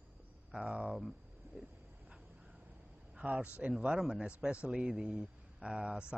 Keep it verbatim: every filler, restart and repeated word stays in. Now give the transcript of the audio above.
Um, harsh environment, especially the uh,